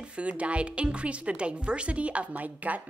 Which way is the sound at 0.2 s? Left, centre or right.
Right.